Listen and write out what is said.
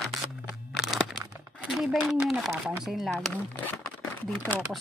Di ba ninyo napapansin laging dito ako?